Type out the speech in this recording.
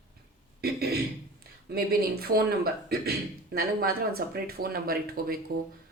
May be ನಿನ್ನ phone number, ನನಗೆ ಮಾತ್ರ ಒಂದು separate phone number ಇಟ್ಕೋಬೇಕು.